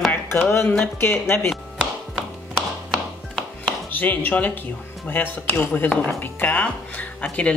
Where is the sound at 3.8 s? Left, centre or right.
Left.